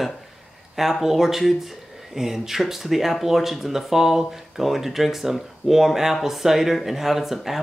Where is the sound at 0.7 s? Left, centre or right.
Centre.